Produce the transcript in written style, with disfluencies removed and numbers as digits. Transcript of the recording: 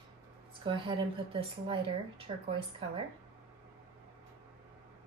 Let's go ahead and put this lighter turquoise color.